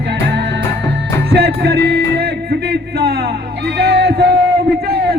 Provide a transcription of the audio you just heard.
शेतकरी एकजुटीचा विजय असो, विजय.